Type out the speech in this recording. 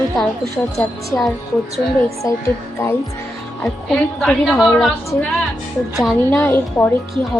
তারকেশ্বর যাচ্ছি আর প্রচণ্ড excited guys, আর খুবই খুবই ভালো লাগছে। তো জানি না এরপরে কি হবে।